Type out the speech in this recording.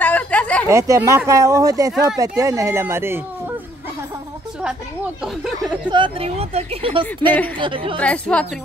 Este más que ojos de sope tiene el amarillo. Sus atributos. Sus atributos que los tengo yo. Trae sus atributos.